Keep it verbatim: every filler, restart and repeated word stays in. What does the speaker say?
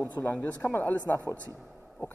Und so lang. Das kann man alles nachvollziehen. Okay.